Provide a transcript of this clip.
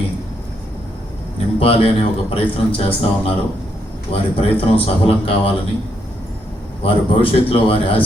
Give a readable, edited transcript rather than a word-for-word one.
నింపాలి అనే ఒక ప్రయత్నం చేస్తూ ఉన్నారు. వారి ప్రయత్నం సఫలం కావాలని, వారి భవిష్యత్తులో వారి ఆశ.